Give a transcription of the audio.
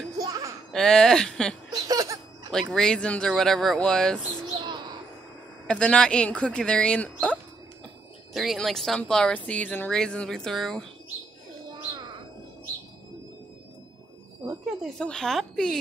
Yeah. Like raisins or whatever it was. Yeah. If they're not eating cookie, they're eating, oh, they're eating like sunflower seeds and raisins we threw. Yeah. Look at, they're so happy.